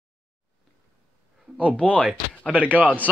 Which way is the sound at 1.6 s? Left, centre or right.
Left.